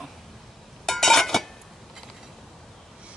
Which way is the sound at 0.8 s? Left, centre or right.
Centre.